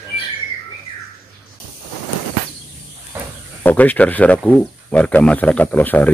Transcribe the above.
Oke, saudara-saudaraku, warga masyarakat Losari